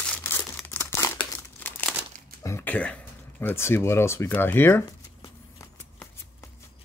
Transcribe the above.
Okay, let's see what else we got here.